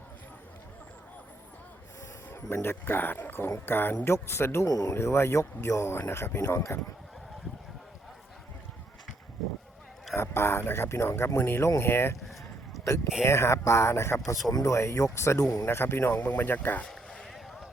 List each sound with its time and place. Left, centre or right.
2.3 s speech: left
4.6 s speech: left
4.9 s speech: left
9.4 s a sound: centre
10.2 s speech: left
13.2 s speech: left
14.4 s speech: left
16.1 s speech: left
16.8 s a sound: centre